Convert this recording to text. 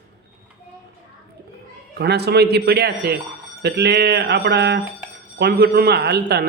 ઘણા સમયથી પડ્યા છે એટલે આપણા કોમ્પ્યુટરમાં હાલતા.